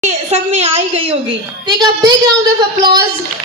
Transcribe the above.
सब में आई गई होगी। Take a big round of applause.